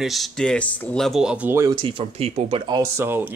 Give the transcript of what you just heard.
This level of loyalty from people, but also,